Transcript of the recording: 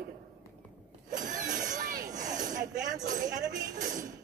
Advance on the enemy.